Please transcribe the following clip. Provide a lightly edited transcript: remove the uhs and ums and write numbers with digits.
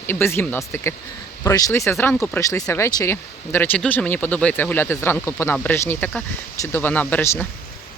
І без гімнастики. Пройшлися зранку, пройшлися ввечері. До речі, дуже мені подобається гуляти зранку по набережній. Така чудова набережна.